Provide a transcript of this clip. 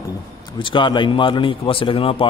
2۔ وچکار لائن مار لینی، اک پاسے لکھ دینا۔